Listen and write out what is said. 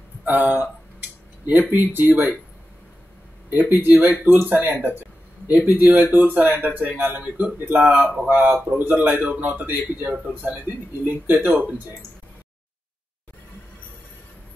APGY tools అని enter చేయండి. APGY tools అని ఎంటర్ చేయగానే మీకు ఇట్లా ఒక బ్రౌజర్లో అయితే ఓపెన్ అవుతుంది. APGY tools అనేది ఈ లింక్ అయితే ఓపెన్ చేయండి.